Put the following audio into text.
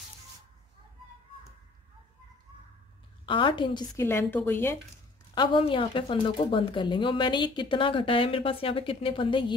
8 inch इसकी length हो गई है। अब हम यहाँ पे फंदों को बंद कर लेंगे। और मैंने ये कितना घटाया है, मेरे पास यहाँ पे कितने फंदे ये।